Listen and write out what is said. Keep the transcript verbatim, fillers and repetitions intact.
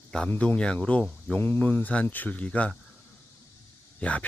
남동향으로 용문산 줄기가 야.